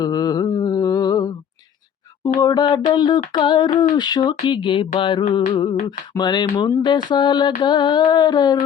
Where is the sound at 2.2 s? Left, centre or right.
Left.